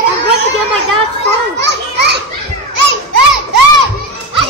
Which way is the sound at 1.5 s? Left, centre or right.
Right.